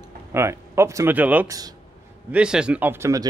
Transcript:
Right, Optima Deluxe. This isn't Optima.